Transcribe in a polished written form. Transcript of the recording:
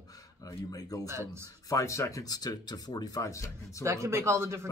You may go from 5 seconds to 45 seconds. That can make all the difference.